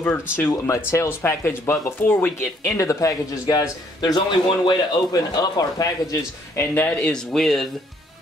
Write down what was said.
To Mattel's package. But before we get into the packages, guys, there's only one way to open up our packages, and that is with